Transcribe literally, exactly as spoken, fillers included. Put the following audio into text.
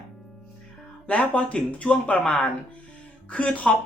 แล้วพอถึงช่วงประมาณ คือท็อป